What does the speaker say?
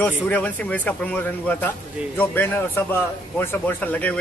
जो सूर्यवंशी मूवीज का प्रमोशन हुआ था, जो बैनर और सब पोस्टर वोस्टर लगे हुए।